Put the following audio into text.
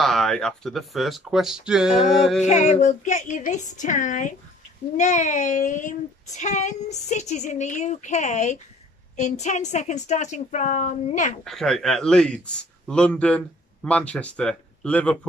After the first question. Okay, we'll get you this time. Name 10 cities in the UK in 10 seconds, starting from now. Okay, Leeds, London, Manchester, Liverpool.